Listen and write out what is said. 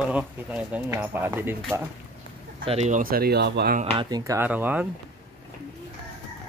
Ano, kita-kita niyo, napakadilim pa. Sariwang-sariwa pa ang ating kaarawan.